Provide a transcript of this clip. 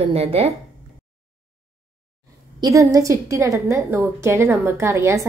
ഇതൊന്ന് ചുറ്റി നടന്ന് നോക്കിയാൽ നമുക്കറിയാൻ.